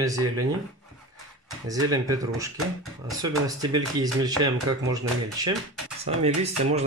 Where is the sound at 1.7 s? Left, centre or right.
Centre.